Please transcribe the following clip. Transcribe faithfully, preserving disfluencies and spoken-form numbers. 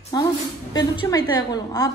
Mamă, pentru ce mai tai acolo? A,